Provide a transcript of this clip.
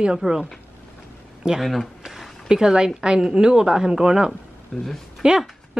Lima, Peru. Yeah. I know. Because I knew about him growing up. Is this? Yeah.